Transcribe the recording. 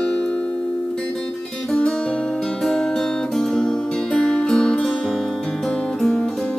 (no speech)